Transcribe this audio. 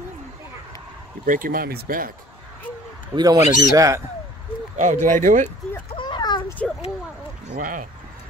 You break your mommy's back. We don't want to do that. Oh, did I do it? Wow.